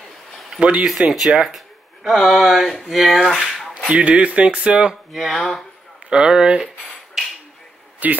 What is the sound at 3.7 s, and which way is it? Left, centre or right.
Speech, right.